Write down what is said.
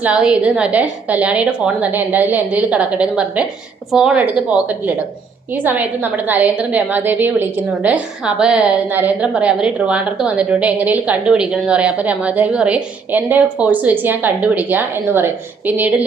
മനസ്സിലാവും ഇത് മറ്റേ കല്യാണിയുടെ ഫോൺ തന്നെ എന്റെ അതിൽ എന്തെങ്കിലും കിടക്കട്ടെ എന്ന് പറഞ്ഞിട്ട് ഫോൺ എടുത്ത് പോക്കറ്റിലിടും. ഈ സമയത്ത് നമ്മുടെ നരേന്ദ്രൻ രമാദേവിയെ വിളിക്കുന്നുണ്ട്. അപ്പോൾ നരേന്ദ്രൻ പറയും, അവർ ട്രിവാൻഡ്രത്ത് വന്നിട്ടുണ്ട്, എങ്ങനെയും കണ്ടുപിടിക്കണം എന്ന് പറയും. അപ്പോൾ രമാദേവി പറയും, എന്റെ ഫോഴ്സ് വെച്ച് ഞാൻ കണ്ടുപിടിക്കാം എന്ന് പറയും. പിന്നീട്.